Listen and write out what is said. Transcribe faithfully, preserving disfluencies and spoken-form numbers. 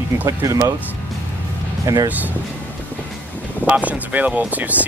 You can click through the modes, and there's options available to see.